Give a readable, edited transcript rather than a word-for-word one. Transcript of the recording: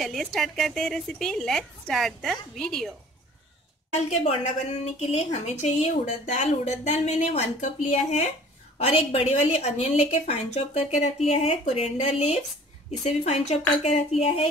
चलिए स्टार्ट करते हैं recipe. Let's start the video. दाल के बोंडा बनाने के लिए हमें चाहिए उड़द दाल। उड़द दाल मैंने 1 कप लिया है और एक बड़ी वाली अनियन लेके फाइन चॉप करके रख लिया है। कोरिएंडर लीव्स इसे भी फाइन चॉप करके रख लिया है।